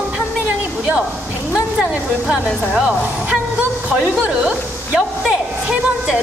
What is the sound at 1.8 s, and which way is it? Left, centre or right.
Speech, centre.